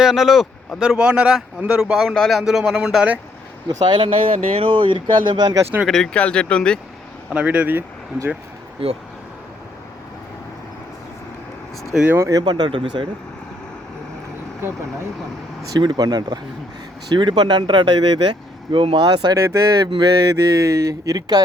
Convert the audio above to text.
అన్నలు అందరూ బాగున్నారా? అందరూ బాగుండాలి, అందులో మనం ఉండాలి. ఇంకో సాయిల్ అన్న నేను ఇరికాయలు తెంపడానికి కష్టం. ఇక్కడ ఇరికాయల చెట్టు ఉంది అన్న, వీడియో దిగి మంచిగా. ఇగో ఇది ఏం పంట అంటారు మీ సైడ్? శివుడి పండు అంటారా? శివుడి పండు అంటారట ఇదైతే. ఇగో మా సైడ్ అయితే ఇది ఇరిక్కాయ.